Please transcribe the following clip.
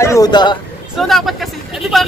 Ayuda. So dapat kasi, di ba?